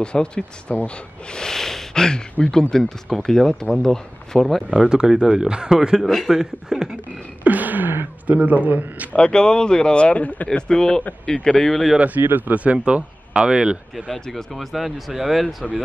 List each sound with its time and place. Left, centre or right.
0.0 s speech: centre
4.6 s speech: centre
6.0 s speech: centre
6.3 s speech: centre
7.4 s a sound: right
8.4 s a man's voice: right
9.1 s speech: centre
12.0 s speech: right; by 13.7 s centre
14.1 s speech: centre